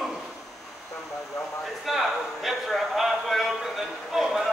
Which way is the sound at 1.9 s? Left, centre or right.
Centre.